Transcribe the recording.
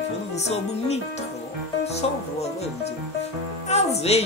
Eu não sou bonito, eu sou horroroso. Às vezes.